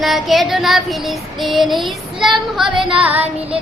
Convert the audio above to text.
কেঁদো না ফিলিস্তিন, ইসলাম হবে না মিলে।